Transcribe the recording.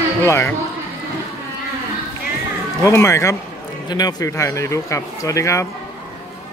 อร่อยครับ พบกันใหม่ครับ Channel ฟิลไทยใน YouTube ครับ สวัสดีครับ